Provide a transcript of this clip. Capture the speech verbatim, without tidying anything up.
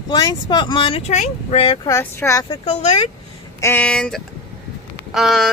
Blind spot monitoring, rear cross traffic alert, and uh,